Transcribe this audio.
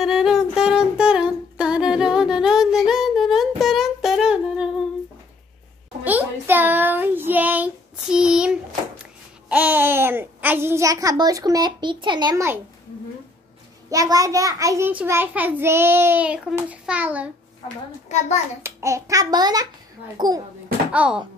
Então, gente, a gente já acabou de comer pizza, né, mãe? Uhum. E agora a gente vai fazer, como se fala? Cabana. Cabana. É, cabana com, ó.